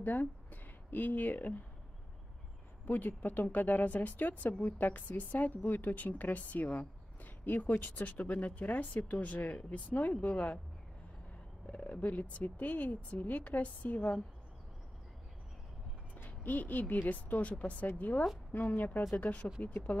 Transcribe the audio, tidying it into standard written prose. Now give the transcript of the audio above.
Да, и будет потом, когда разрастется, будет так свисать, будет очень красиво. И хочется, чтобы на террасе тоже весной были цветы, и цвели красиво. И иберис тоже посадила. Но у меня, правда, горшок, видите, поломался.